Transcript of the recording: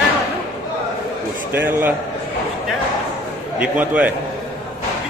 Costela. De quanto é?